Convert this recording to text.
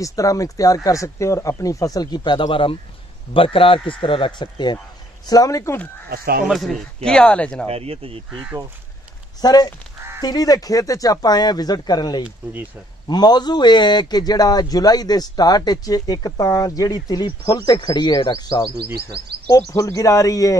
किस तरह हम इख्तियार कर सकते हैं और अपनी फसल की पैदावार हम बरकरार किस तरह रख सकते हैं। अस्सलाम वालेकुम उमर शरीफ, ਕੀ ਹਾਲ ਹੈ ਜਨਾਬ? खैरियत जी, ठीक हो? ਸਰ, ਤਿਲੀ ਦੇ ਖੇਤ ਚ ਆਪਾਂ ਆਏ ਆ ਵਿਜ਼ਿਟ ਕਰਨ ਲਈ। जी सर। ਮੌਜ਼ੂ ਇਹ ਹੈ ਕਿ ਜਿਹੜਾ ਜੁਲਾਈ ਦੇ ਸਟਾਰਟ ਵਿੱਚ ਇੱਕ ਤਾਂ ਜਿਹੜੀ ਤਿਲੀ ਫੁੱਲ ਤੇ ਖੜੀ ਹੈ ਡਾਕਟਰ ਸਾਹਿਬ, ਜੀ ਸਰ। ਉਹ ਫੁੱਲ ਗਿਰਾ ਰਹੀ ਹੈ।